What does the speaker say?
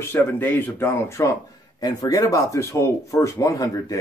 7 days of Donald Trump and forget about this whole first 100 days.